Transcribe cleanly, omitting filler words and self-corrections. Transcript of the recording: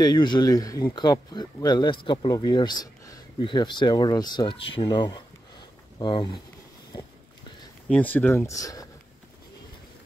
Usually in last couple of years we have several such, you know, incidents.